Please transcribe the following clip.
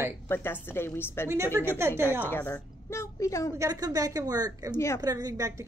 But that's the day we spend putting We never get that day everything back off. together. No, we don't. We got to come back and work and put everything back together.